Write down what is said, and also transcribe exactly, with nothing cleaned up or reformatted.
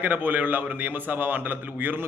പോലെയുള്ള ഒരു നിയമസഭാ മണ്ഡലത്തിൽ ഉയർന്നു.